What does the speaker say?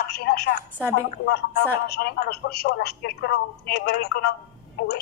Sina siya. Sabi, Iwasan daw sa alas 8, alas 10, pero never ko nagbuhi.